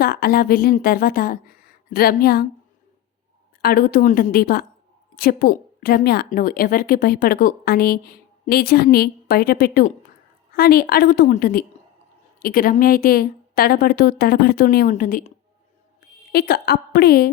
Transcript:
అలా వెళ్ళిన తర్వాత రమ్య అడుగుతూ ఉంటుంది దీప, చెప్పు రమ్య, నువ్వు ఎవరికి భయపడకు అని నిజాన్ని బయటపెట్టు అని అడుగుతూ ఉంటుంది. ఇక రమ్య అయితే తడబడుతూ తడబడుతూనే ఉంటుంది. ఇక అప్పుడే.